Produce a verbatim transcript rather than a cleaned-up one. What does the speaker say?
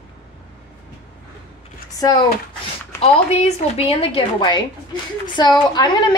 So all these will be in the giveaway. So I'm gonna